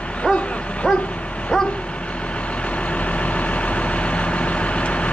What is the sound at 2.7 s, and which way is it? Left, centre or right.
Vehicle, left.